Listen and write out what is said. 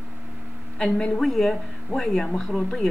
الملوية وهي مخروطية.